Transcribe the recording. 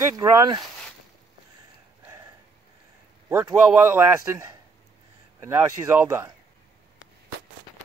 Good run. Worked well while it lasted, but now she's all done.